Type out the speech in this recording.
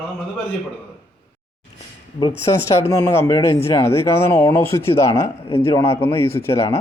നമ്മളിന്ന് പരിചയപ്പെടുന്നത്. Bricks and start എന്ന് പറഞ്ഞ കമ്പനിയുടെ എഞ്ചിനാണ്. ഈ കാണുന്നതാണ് on off switch. ഇതാണ് എഞ്ചിൻ ഓൺ ആക്കുന്ന ഈ സ്വിച്ചിലാണ്.